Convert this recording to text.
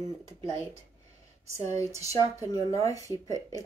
The blade. So to sharpen your knife, you put it